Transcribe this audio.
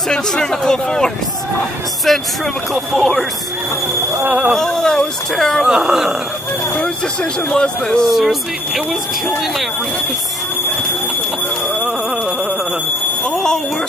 Centrifugal force! Centrifugal force! Oh, that was terrible! Whose decision was this? Seriously, it was killing my wrist. Oh, we're